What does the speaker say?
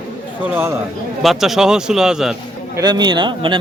16,000। বাচ্চা সহ 16,000। এটা মেয়ে না? মানে।